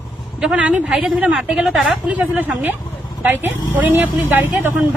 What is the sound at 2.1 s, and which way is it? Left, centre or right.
Speech, right.